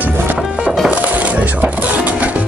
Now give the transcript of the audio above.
よいしょ。